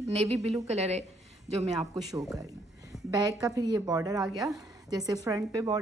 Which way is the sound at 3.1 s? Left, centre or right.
Centre.